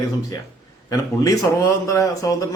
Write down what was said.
സംശയമാണ്. കാരണം പുള്ളി സർവതന്ത്ര സ്വതന്ത്രൻ.